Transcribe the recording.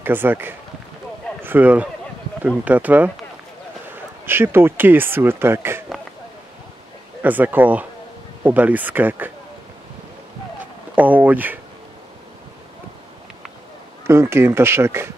Ezek föl tüntetve. És itt úgy készültek ezek a obeliszkek, ahogy önkéntesek.